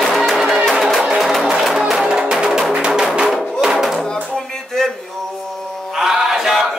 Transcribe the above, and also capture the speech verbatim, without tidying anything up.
Ó ṣàkúnmí tèmi o. Ajagun.